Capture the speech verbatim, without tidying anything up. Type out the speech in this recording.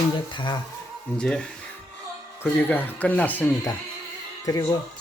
이제 다 이제 구비가 끝났습니다. 그리고.